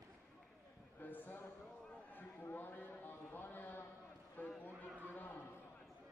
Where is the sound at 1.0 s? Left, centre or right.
Left.